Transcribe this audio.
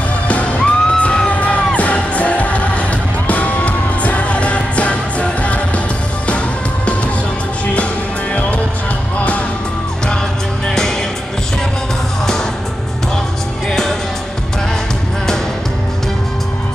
Kiss on the cheek in the old town park, carved your name in the shape of a heart. Walk together hand in hand.